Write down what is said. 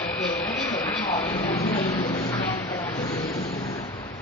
Thường mấy cái người nó ngồi người ta cũng hay dùng Việt Nam người ta làm.